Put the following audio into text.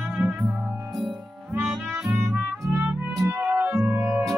(no speech)